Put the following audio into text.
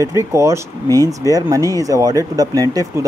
Cost means where money is awarded to the plaintiff to the